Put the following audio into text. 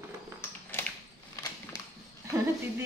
Titi.